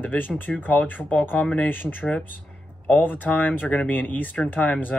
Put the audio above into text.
Division II college football combination trips. All the times are going to be in Eastern time zone.